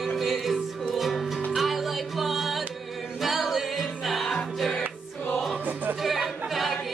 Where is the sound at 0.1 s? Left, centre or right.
Centre.